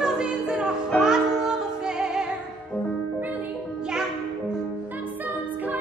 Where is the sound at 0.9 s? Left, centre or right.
Centre.